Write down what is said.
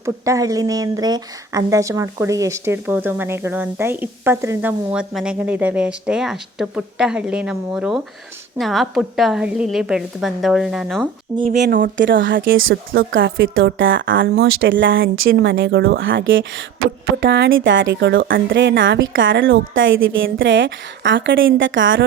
ಪುಟ್ಟ ಹಳ್ಳಿನೇ ಅಂದರೆ ಅಂದಾಜು ಮಾಡಿಕೊಳ್ಳಿ ಎಷ್ಟಿರ್ಬೋದು ಮನೆಗಳು ಅಂತ. 20ರಿಂದ 30 ಮನೆಗಳಿದ್ದಾವೆ ಅಷ್ಟೇ. ಅಷ್ಟು ಪುಟ್ಟ ಹಳ್ಳಿ ನಮ್ಮೂರು. ಆ ಪುಟ್ಟ ಹಳ್ಳೀಲಿ ಬೆಳೆದು ಬಂದವಳು ನಾನು. ನೀವೇ ನೋಡ್ತಿರೋ ಹಾಗೆ ಸುತ್ತಲೂ ಕಾಫಿ ತೋಟ, ಆಲ್ಮೋಸ್ಟ್ ಎಲ್ಲ ಹಂಚಿನ ಮನೆಗಳು, ಹಾಗೆ ಪುಟ್ಟ ಪುಟಾಣಿ ದಾರಿಗಳು. ಅಂದರೆ ನಾವೀಗ ಕಾರಲ್ಲಿ ಹೋಗ್ತಾ ಇದ್ದೀವಿ ಅಂದರೆ ಆ ಕಡೆಯಿಂದ ಕಾರು.